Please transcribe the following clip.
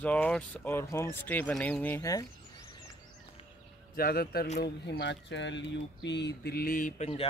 Resorts और home stay बने हुए हैं। ज़्यादातर लोग हिमाचल, यूपी, दिल्ली, पंजाब।